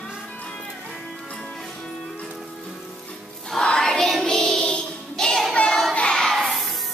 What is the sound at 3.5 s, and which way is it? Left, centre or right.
Music, centre.